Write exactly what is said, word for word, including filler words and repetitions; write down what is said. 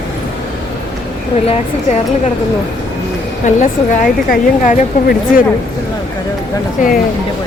Relax ചെയറിൽ കിടക്കുന്നു. നല്ല സുഖമായിട്ട് കയ്യും കാലും ഒക്കെ പിടിച്ചു തരും. ഏ.